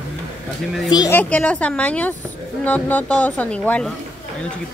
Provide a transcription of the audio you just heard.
Así me dijo. Sí, es que los tamaños no todos son iguales. Hay unos chiquitos.